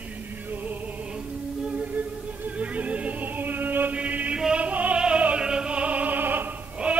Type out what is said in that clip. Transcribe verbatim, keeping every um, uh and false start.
L'ultima volta.